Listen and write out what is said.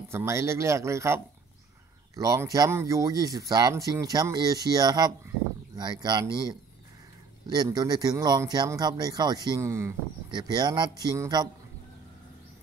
สมัยแรกๆเลยครับ รองแชมป์U23 ชิงแชมป์เอเชียครับ รายการนี้ เล่นจนได้ถึงรองแชมป์ครับได้เข้าชิง แต่แพ้นัดชิงครับ